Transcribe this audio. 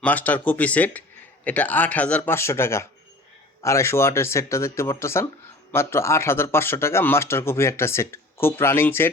Master copy set, এটা 8500 টাকা। 250 ওয়াটের সেটটা দেখতে পারতেছেন, মাত্র 8500 টাকা। মাস্টার কপি একটা সেট, খুব রানিং সেট।